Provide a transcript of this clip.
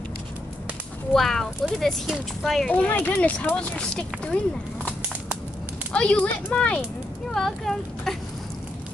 Wow, look at this huge fire. Oh my goodness, how is your stick doing that? Oh, you lit mine. You're welcome.